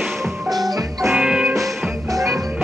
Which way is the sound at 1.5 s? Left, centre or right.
Centre.